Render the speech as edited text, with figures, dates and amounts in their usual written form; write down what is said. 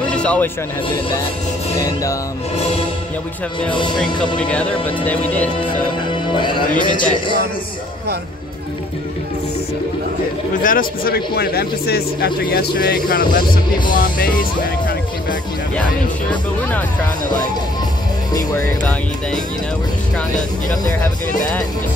We're just always trying to have good at bats, and we just haven't been able to string a couple together, but today we did. So, we a good day. Was that a specific point of emphasis after yesterday? Kind of left some people on base, and then it kind of came back, you know? Yeah, I mean, sure, but we're not trying to, like, be worried about anything, you know? We're just trying to get up there, have a good at bat, and just